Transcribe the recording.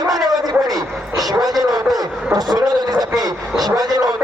ऐवजी पड़ी. शिवाजी नव्हते तो सुनत होती सबकी. शिवाजी नव्हते.